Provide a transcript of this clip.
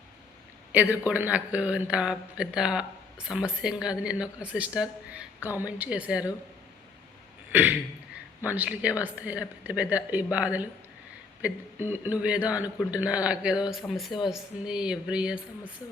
ఎదుర్కోవడం నాకు ఇంత పెద్ద సమస్య ఏం కాదు. నిన్న ఒక సిస్టర్ కామెంట్ చేశారు, మనుషులకే వస్తాయి ఇలా పెద్ద పెద్ద ఈ బాధలు, పెద్ద నువ్వేదో అనుకుంటున్నా నాకేదో సమస్య వస్తుంది, ఎవ్రీ ఇయర్ సమస్య.